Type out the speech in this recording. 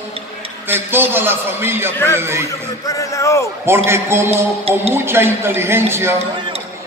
De toda la familia PLDista, porque como con mucha inteligencia.